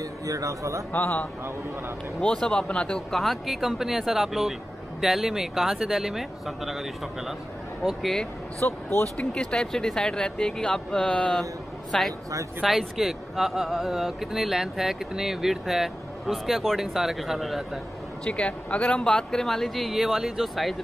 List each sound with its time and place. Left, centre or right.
0.0 s a man's voice: right
0.9 s a man's voice: left
2.3 s speech: centre
3.1 s speech: centre
8.6 s a man's voice: left
9.1 s speech: centre
18.2 s speech: centre